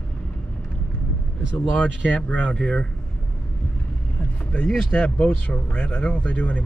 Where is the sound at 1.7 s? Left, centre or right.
Left.